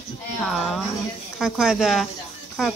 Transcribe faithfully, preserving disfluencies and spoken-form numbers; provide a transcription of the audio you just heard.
好，快快的，快。